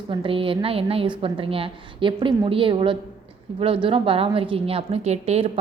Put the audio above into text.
பண்ணுறீங்க, என்ன எண்ணெய் யூஸ் பண்ணுறீங்க, எப்படி முடியை இவ்வளோ இவ்வளோ தூரம் பராமரிக்கிறீங்க அப்படின்னு கேட்டுகிட்டே இருப்பாங்க.